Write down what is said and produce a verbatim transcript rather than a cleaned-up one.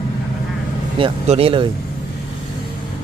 เนี่ยตัวนี้เลย